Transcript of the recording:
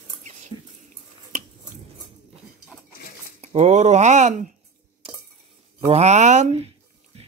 O Rohan, Rohan.